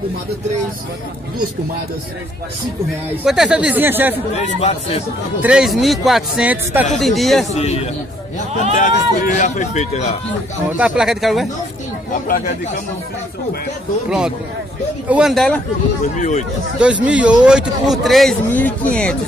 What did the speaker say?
Pomada 3, duas pomadas, R$ 5. Quanto é essa vizinha, chefe? 3.400. 3.400, tá tudo em dia. Até a vistoria já foi feita já. Ó, tá a placa de carro, é? A placa é de Camocim, São Bento. Pronto. O ano dela? 2008. 2008 por 3.500.